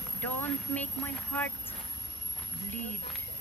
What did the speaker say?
Don't make my heart bleed.